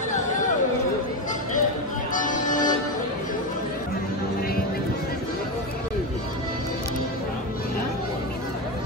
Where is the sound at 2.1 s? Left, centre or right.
Left.